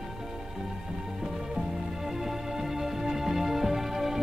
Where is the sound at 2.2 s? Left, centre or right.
Centre.